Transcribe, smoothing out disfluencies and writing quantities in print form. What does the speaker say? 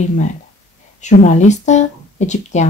Mele. Jurnalistă egipteană.